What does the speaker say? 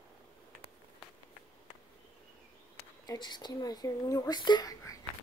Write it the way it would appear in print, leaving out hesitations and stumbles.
I just came out here and you're staring right.